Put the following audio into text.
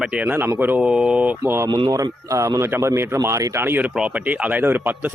പറ്റിയെന്ന് നമുക്കൊരു 300 350 മീറ്റർ മാറിയിട്ടാണ് ഈ ഒരു പ്രോപ്പർട്ടി. അതായത് ഒരു 10